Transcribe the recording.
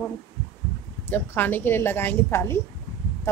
हम जब खाने के लिए लगाएंगे थाली।